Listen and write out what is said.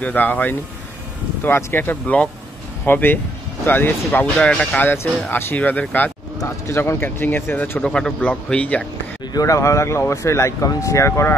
দেওয়া হয়নি। তো আজকে একটা ব্লগ হবে। তো আজকে এসে বাবুদার একটা কাজ আছে, আশীর্বাদের কাজ। তো আজকে যখন ক্যাটারিং এসে একটা ছোটোখাটো ব্লগ হয়েই যাক। ভিডিওটা ভালো লাগলে অবশ্যই like comment share করো।